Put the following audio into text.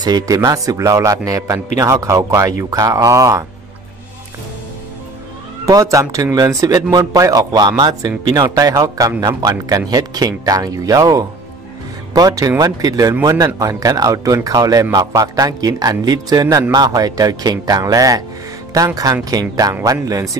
သေ တေမႃးသိုပ်ႇလဝ်ႈလၢတ်ႈၼႄပၼ်ပီႈၼွင်ႉႁဝ်းၶဝ်ၵႂႃႇယူႇၶႃႈဢေႃႈ။ ပေႃးၸမ်ထိုင်လိူၼ် 11 မူၼ်းပွႆးဢွၵ်ႇဝႃႇမႃးၸိုင် ပီႈၼွင်ႉတႆးႁဝ်းၵမ်ႈၼမ် ဢွၼ်ၵၼ်ႁဵတ်းၶဵင်ႇတၢင်ႇယူႇယဝ်ႉ။ ပေႃးထိုင်ဝၼ်းၽိတ်ႈလိူၼ်မူၼ်းၼၼ်ႉ ဢွၼ်ၵၼ်ဢဝ်တူၼ်ႈၶဝ်ႈလႄႈ မၢၵ်ႇဝၢၵ်ႈတၢင်းၵိၼ်ဢၼ်လိပ်းၸိူဝ်းၼၼ်ႉ မႃးႁွႆႈတႂ်ႈၶဵင်ႇတၢင်ႇလႄႈ တၢင်းၶၢင်ႈၶဵင်ႇတၢင်ႇ ဝၼ်းလိူၼ်